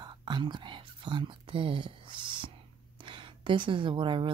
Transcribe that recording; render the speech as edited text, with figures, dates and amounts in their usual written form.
I'm gonna have fun with this. This is what I really